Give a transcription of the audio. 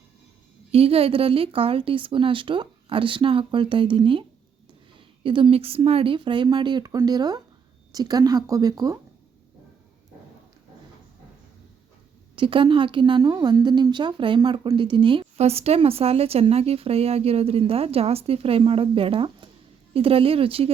ಈಗ ಇದರಲ್ಲಿ 1/4 ಟೀ ಸ್ಪೂನಷ್ಟು ಅರಿಶಿನ ಹಾಕ್ಕೊಳ್ತಾ ಇದ್ದೀನಿ. ಇದು ಮಿಕ್ಸ್ ಮಾಡಿ ಫ್ರೈ ಮಾಡಿ ಇಟ್ಕೊಂಡಿರೋ ಚಿಕನ್ ಹಾಕ್ಕೋಬೇಕು. ಚಿಕನ್ ಹಾಕಿ ನಾನು 1 ನಿಮಿಷ ಫ್ರೈ ಮಾಡ್ಕೊಂಡಿದ್ದೀನಿ. ಫಸ್ಟೇ ಮಸಾಲೆ ಚೆನ್ನಾಗಿ ಫ್ರೈ ಆಗಿರೋದ್ರಿಂದ ಜಾಸ್ತಿ ಫ್ರೈ ಮಾಡೋದು ಬೇಡ. ಇದರಲ್ಲಿ ರುಚಿಗೆ.